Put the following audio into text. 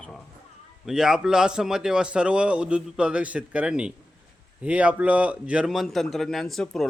म्हणजे आपलं असं मत आहे बा, सर्व दूध उत्पादक शेतकऱ्यांनी हे आपलं जर्मन तंत्रज्ञानचं.